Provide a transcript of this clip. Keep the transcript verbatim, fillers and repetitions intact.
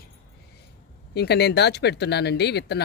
ఇంకా నేను దాచిపెడుతున్నానండి విత్తనాలు.